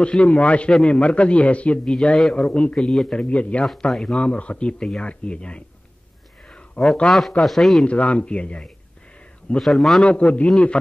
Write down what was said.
मुस्लिम मुआशरे में मरकज़ी हैसियत दी जाए और उनके लिए तरबियत याफ्ता इमाम और ख़तीब तैयार किए जाएँ। औक़ाफ़ का सही इंतज़ाम किया जाए। मुसलमानों को दीनी।